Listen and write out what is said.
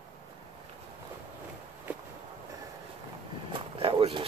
That was a